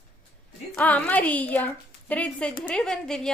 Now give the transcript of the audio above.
А, Марія, 30 гривень.